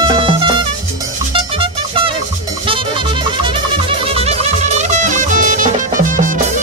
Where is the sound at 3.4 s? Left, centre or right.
Centre.